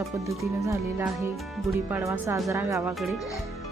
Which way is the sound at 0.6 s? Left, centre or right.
Centre.